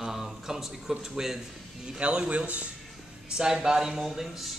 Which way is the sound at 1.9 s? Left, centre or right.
Right.